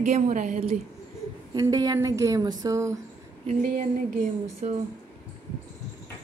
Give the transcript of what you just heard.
Game हो रहा है healthy. Indian games, Indian games.